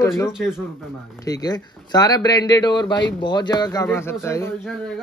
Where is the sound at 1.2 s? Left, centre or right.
Centre.